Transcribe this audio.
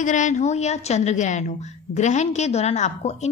ग्रहण हो या चंद्र ग्रहण हो, ग्रहण के दौरान आपको इन